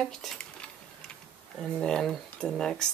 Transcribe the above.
And then the next